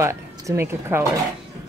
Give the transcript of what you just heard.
To make a color.